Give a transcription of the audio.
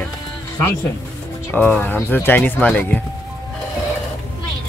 Samsung. ओ, हमसे Chinese माल है क्या?